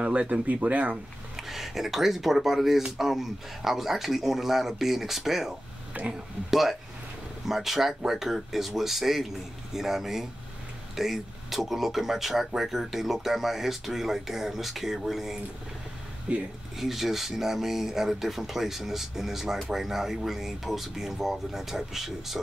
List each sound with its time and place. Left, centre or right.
0.0 s speech: right
0.5 s speech: right
1.3 s speech: centre
5.9 s speech: right
6.5 s speech: centre
16.3 s speech: right
16.7 s speech: centre